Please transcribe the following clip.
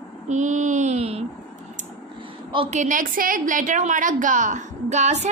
Okay, next है letter हमारा गा। गा से।